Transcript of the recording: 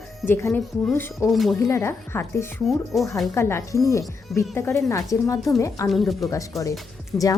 যেখানে পুরুষ ও মহিলারা হাতে সুর ও হালকা লাঠি নিয়ে বৃত্তাকারের নাচের মাধ্যমে আনন্দ প্রকাশ করে, যা।